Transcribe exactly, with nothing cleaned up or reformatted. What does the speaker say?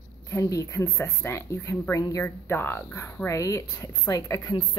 can be consistent. You can bring your dog, right? It's like a consistent.